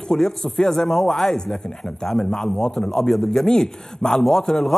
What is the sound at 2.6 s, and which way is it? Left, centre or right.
Speech, centre.